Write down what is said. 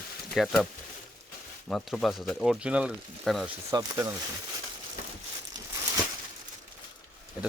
Get up, মাত্র 5000। Original Banarasi, সব বেনারসি। এটা।